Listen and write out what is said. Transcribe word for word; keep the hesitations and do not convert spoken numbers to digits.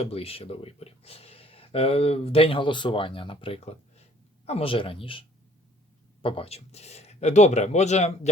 Ближче до виборів. Е, В день голосування, наприклад. А може, раніше. Побачимо. Добре, отже,